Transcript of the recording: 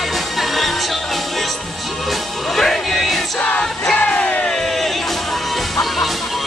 Bring you it's okay.